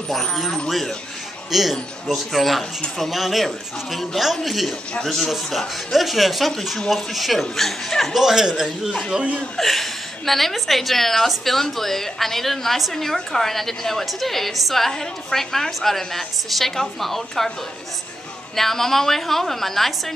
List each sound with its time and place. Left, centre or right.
0.1 s a woman's voice: centre
8.1 s a man's voice: centre
9.1 s speech: right
9.6 s a woman's voice: centre
18.6 s a woman's voice: centre